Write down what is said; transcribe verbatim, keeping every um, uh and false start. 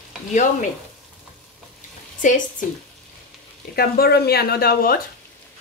Yummy, tasty. You can borrow me another word.